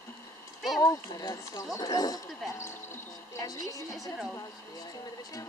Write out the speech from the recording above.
Pim, Dop loopt op de weg. En Mies is er ook.